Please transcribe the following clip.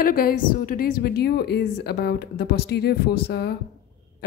Hello guys, so today's video is about the posterior fossa.